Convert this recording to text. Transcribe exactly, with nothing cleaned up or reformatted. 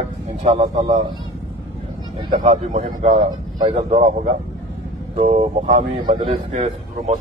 इंशाअल्लाह ताला इंतखाबी मुहिम का पैदल दौरा होगा। तो मुकामी मजलिस के।